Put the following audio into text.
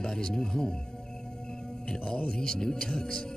About his new home and all these new tugs.